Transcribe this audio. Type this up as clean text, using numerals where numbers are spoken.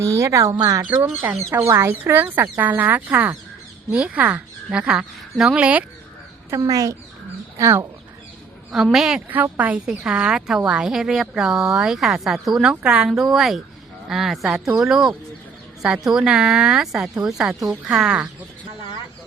นี้เรามาร่วมกันถวายเครื่องสักการะค่ะ นี่ค่ะนะคะ น้องเล็ก ทำไม เอาแม่เข้าไปสิคะ ถวายให้เรียบร้อยค่ะ สาธุน้องกลางด้วย สาธุลูก สาธุนะ สาธุสาธุค่ะ